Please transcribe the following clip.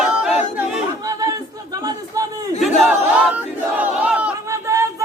বাংলাদেশ জামায়াতে ইসলামী জিন্দাবাদ, জিন্দাবাদ। বাংলাদেশ।